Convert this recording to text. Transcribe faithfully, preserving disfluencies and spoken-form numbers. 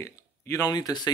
You don't need to say.